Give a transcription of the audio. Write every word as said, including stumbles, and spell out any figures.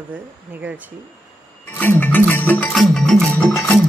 நிகழ்ச்சி.